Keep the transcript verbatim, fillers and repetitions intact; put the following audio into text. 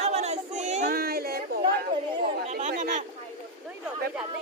มาหน่อยสิ ไม่เลยบอกว่า มามามา